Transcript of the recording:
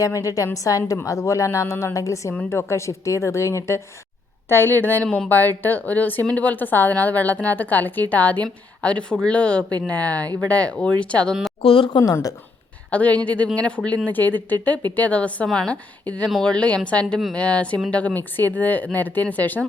ചെയ്യാൻ വേണ്ടിയിട്ട് എംസാൻഡും അതുപോലെ തന്നെ ആണെന്നുണ്ടെങ്കിൽ സിമെൻറ്റും ഒക്കെ ഷിഫ്റ്റ് ചെയ്ത് അത് കഴിഞ്ഞിട്ട് ടൈലിടുന്നതിന് മുമ്പായിട്ട് ഒരു സിമെൻറ്റ് പോലത്തെ സാധനം അത് വെള്ളത്തിനകത്ത് കലക്കിയിട്ട് ആദ്യം അവർ ഫുള്ള് പിന്നെ ഇവിടെ ഒഴിച്ച് അതൊന്ന് കുതിർക്കുന്നുണ്ട്. അത് കഴിഞ്ഞിട്ട് ഇതിങ്ങനെ ഫുള്ള് ഇന്ന് ചെയ്തിട്ടിട്ട് പിറ്റേ ദിവസമാണ് ഇതിന്റെ മുകളിൽ എംസാൻഡും സിമെൻറ്റൊക്കെ മിക്സ് ചെയ്ത് നിരത്തിയതിന് ശേഷം.